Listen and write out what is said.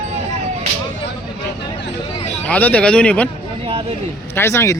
आदत आहे का दोन्ही पण? काय सांगितलं?